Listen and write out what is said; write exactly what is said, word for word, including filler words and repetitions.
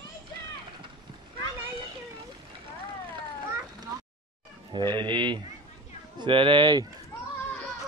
Ready, steady.